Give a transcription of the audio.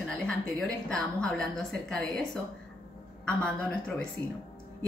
Anteriores estábamos hablando acerca de eso, amando a nuestro vecino. Y